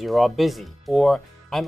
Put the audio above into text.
You're all busy, or I'm